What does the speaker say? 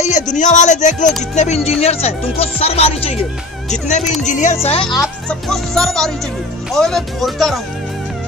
ये दुनिया वाले देख लो, जितने भी इंजीनियर्स हैं तुमको शर्म आनी चाहिए, जितने भी इंजीनियर्स हैं आप सबको शर्म आनी चाहिए। और मैं बोलता रहूं।